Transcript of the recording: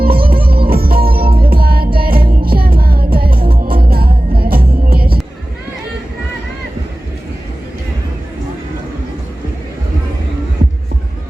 కృపాకరం క్షమాకరం ముదాకరం.